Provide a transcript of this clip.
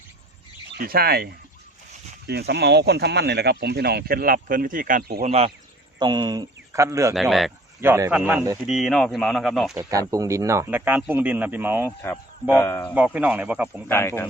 พี่ชาย พี่สำเมาคนทำมันนี่แหละครับผมพี่น้องเคล็ดลับเพิ่นวิธีการปลูกเพิ่นว่าต้องคัดเลือกยอด แรก ยอดพันธุ์มันที่ดีเนาะพี่เหมาเนาะครับเนาะ แต่การปรุงดินเนาะ ในการปรุงดินนะพี่เหมา ครับ บอกพี่น้องหน่อยบ่ครับผมการปรุง